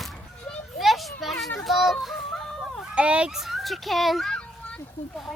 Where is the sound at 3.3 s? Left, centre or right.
Centre.